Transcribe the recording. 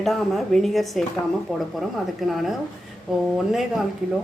விடாமல் வினிகர் சேர்க்காமல் போட போகிறோம். அதுக்கு நான் 1.25 கிலோ.